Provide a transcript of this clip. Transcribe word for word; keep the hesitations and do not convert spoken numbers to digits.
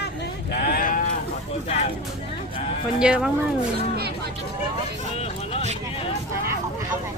จ้าขอบคุณจ้า คนเยอะมากๆเลยนะคะ